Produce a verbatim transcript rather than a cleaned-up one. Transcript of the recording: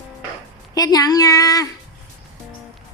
เฮ็ดหยังยา